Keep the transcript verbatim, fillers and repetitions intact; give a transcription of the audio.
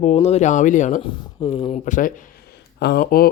പോകുന്നത് രാവിലെയാണ്. പക്ഷേ.